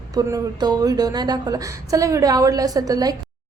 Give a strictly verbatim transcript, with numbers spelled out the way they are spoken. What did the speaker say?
पूर्ण तो व्हिडिओ नाही दाखवला. चला, व्हिडिओ आवडला असेल तर लाईक.